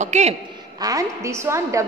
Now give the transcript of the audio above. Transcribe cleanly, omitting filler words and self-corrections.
Okay, and this one.